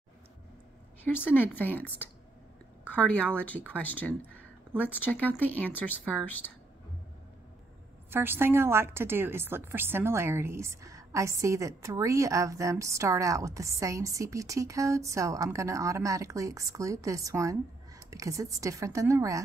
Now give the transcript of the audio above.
Here's an advanced cardiology question. Let's check out the answers first. First thing I like to do is look for similarities. I see that three of them start out with the same CPT code, so I'm going to automatically exclude this one because it's different than the rest.